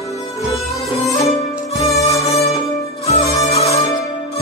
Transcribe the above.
(no speech)